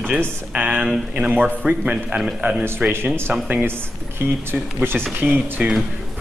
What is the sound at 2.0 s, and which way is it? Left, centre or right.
Speech, centre.